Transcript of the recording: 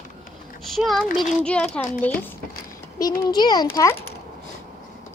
Şu an birinci yöntemdeyiz. Birinci yöntem.